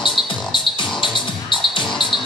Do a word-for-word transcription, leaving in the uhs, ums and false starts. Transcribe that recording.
(no speech)